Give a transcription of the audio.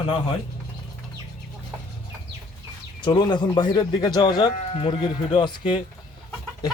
না হয়। চলুন এখন বাহিরের দিকে যাওয়া যাক। মুরগির ভিডিও আজকে।